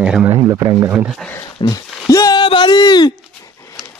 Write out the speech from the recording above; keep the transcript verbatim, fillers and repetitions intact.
हेरौँ है ल, प्र्याङ्क गरौँ है त। अनि ए भारी।